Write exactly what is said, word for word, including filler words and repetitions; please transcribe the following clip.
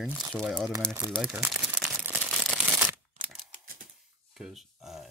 So I automatically like her. Because I.